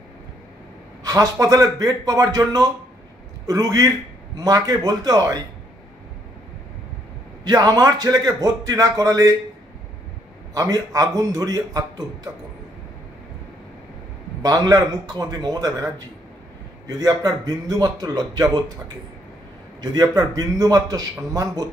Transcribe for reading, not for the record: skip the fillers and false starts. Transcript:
হাসপাতালে বেড পাওয়ার জন্য রুগীর মাকে বলতে হয় যে আমার ছেলেকে ভর্তি না করালে আমি আগুন ধরিয়ে আত্মহত্যা করব। বাংলার মুখ্যমন্ত্রী মমতা ব্যানার্জি, যদি আপনার বিন্দুমাত্র লজ্জাবোধ থাকে, যদি আপনার বিন্দুমাত্র সম্মানবোধ।